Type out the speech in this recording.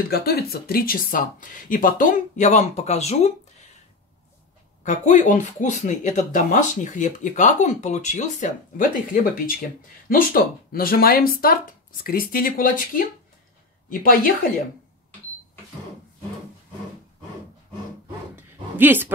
Готовиться 3 часа. И потом я вам покажу, какой он вкусный, этот домашний хлеб, и как он получился в этой хлебопечке. Ну что, нажимаем старт, скрестили кулачки и поехали. Весь